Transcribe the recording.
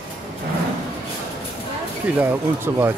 Pilav und so weiter.